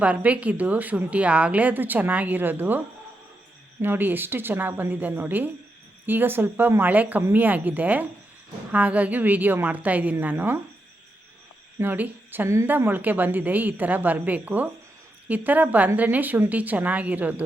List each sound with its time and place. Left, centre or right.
0.0 s a woman's voice: centre
11.8 s a woman's voice: right